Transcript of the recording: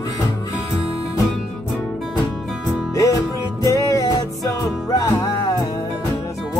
Every day at sunrise.